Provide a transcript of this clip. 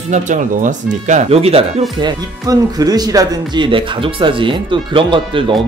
수납장을 넣어놨으니까 여기다가 이렇게 이쁜 그릇이라든지 내 가족사진 또 그런 것들 넣어.